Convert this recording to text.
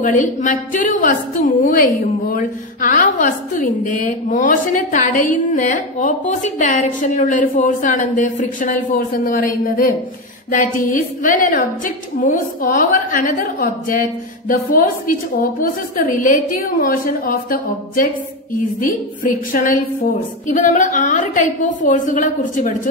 മുകളിൽ മറ്റൊരു വസ്തു മൂവ് ചെയ്യുമ്പോൾ ആ വസ്തുവിന്റെ മോഷനെ തടയുന്ന ഓപ്പോസിറ്റ് ഡയറക്ഷനിലുള്ള ഒരു ഫോഴ്സ് ആണ് എന്ത്? ഫ്രിക്ഷണൽ ഫോഴ്സ് എന്ന് പറയുന്നത്. That is, when an object moves over another object, the force which opposes the relative motion of the objects is the frictional force. ഇപ്പൊ നമ്മൾ 6 ടൈപ്പ് ഓഫ് ഫോഴ്സുകളെ കുറിച്ച് പഠിച്ചു.